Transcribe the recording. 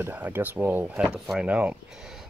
I guess we'll have to find out.